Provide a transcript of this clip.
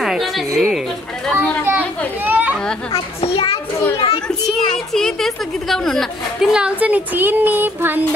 छी छी, त्यस्तो गीत गाउनुहुन्न। तिमीलाई आउँछ नि चिनी भन्दा।